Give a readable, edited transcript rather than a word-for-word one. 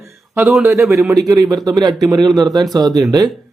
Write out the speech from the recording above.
അതുകൊണ്ട് തന്നെ വരും മണിക്കൂർ ഇവർ തമ്മിൽ അട്ടിമറികൾ നടത്താൻ സാധ്യതയുണ്ട്.